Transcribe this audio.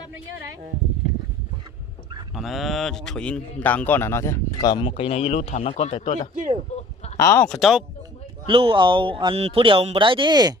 Nóช่วยดังก่อนนะเนาะเถอะก็มันก็ในลูกทำนั่นก้อนแต่ตัวจ้ะ เอาเขาเจ้า ลูกเอาอันผู้เดียวบ่ได้ดิ